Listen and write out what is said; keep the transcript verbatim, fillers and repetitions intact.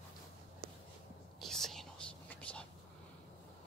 Kisenos.